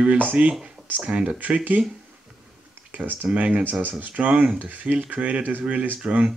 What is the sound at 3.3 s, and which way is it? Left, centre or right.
Speech, right.